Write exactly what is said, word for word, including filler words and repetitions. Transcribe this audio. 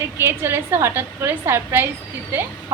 কে চলে এসেছে হঠাৎ করে সারপ্রাইজ দিতে।